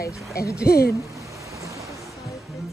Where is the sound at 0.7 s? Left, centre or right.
Left.